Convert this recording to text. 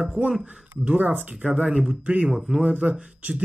Закон дурацкий когда-нибудь примут, но это 4